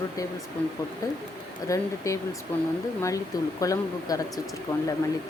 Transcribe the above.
Table spoon போட்டு 2 table spoon வந்து மல்லித்தூள், குழம்புக்கு அரைச்சி வச்சுருக்கோம்ல மல்லித்தூள்.